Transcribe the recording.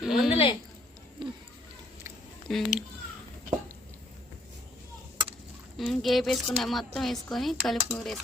ఉందిలే. గేపేసుకున్న మొత్తం వేసుకొని కలిపి నూరేసుకో.